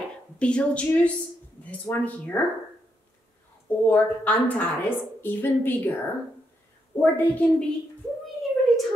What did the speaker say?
Betelgeuse, this one here, or Antares, even bigger, or they can be really, really